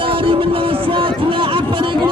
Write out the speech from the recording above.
من منصات لاعب فريق.